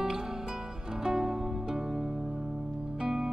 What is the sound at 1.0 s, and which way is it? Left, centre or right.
Music, centre.